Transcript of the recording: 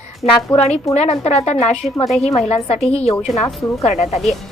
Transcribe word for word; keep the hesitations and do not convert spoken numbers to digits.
नागपूर आणि पुण्यानंतर आता नाशिकमध्येही महिलांसाठी ही योजना सुरू करण्यात आली आहे.